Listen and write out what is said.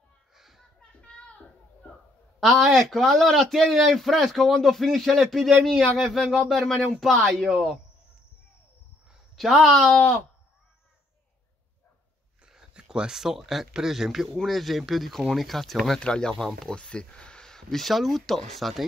Ah, ecco, allora tienila in fresco quando finisce l'epidemia che vengo a bermene un paio. Ciao! E questo è per esempio un esempio di comunicazione tra gli avamposti. Vi saluto, state in